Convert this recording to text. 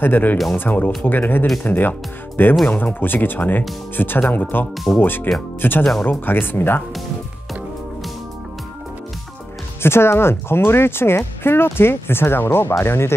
세대를 영상으로 소개를 해드릴 텐데요. 내부 영상 보시기 전에 주차장부터 보고 오실게요. 주차장으로 가겠습니다. 주차장은 건물 1층에 필로티 주차장으로 마련이 되어